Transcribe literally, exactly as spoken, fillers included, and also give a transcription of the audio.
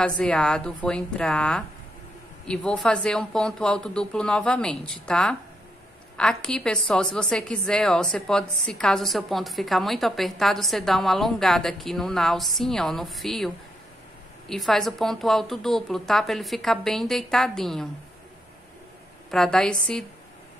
Caseado, vou entrar e vou fazer um ponto alto duplo novamente, tá? Aqui, pessoal, se você quiser, ó, você pode, se caso o seu ponto ficar muito apertado, você dá uma alongada aqui no, na alcinha, ó, no fio, e faz o ponto alto duplo, tá? Pra ele ficar bem deitadinho. Pra dar esse